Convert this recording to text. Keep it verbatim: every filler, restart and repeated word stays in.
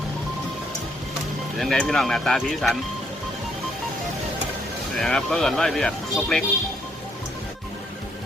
เป็นยังไงพี่น้องหน้าตาสีสัน เนี่ยครับก็เอินร้อยเลือดซกเล็ก